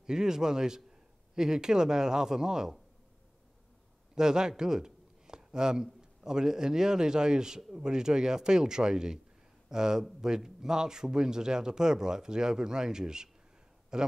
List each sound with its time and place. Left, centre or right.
0.0 s speech: centre
4.1 s speech: centre